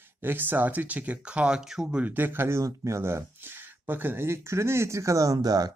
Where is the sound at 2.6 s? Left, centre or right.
Right.